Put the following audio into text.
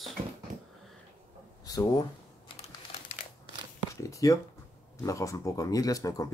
So steht hier noch auf dem Programmiergleis mein Computer.